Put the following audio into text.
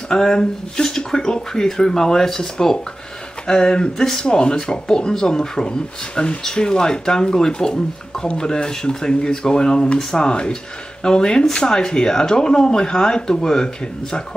Just a quick look for you through my latest book. This one has got buttons on the front and two like dangly button combination thingies going on on the side. Now on the inside here, I don't normally hide the workings. I